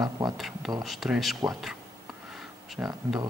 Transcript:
4, 2, 3, 4. O sea, 2,